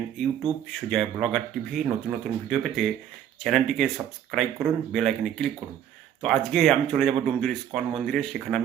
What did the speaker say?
YouTube Sujoy blogger TV. নতুন নতুন video পেতে চ্যানেলটিকে সাবস্ক্রাইব করুন, বেল আইকনে ক্লিক করুন। তো আজকে আমি চলে যাব ডোমজুড় ইস্কন মন্দিরে। সেখানে আমি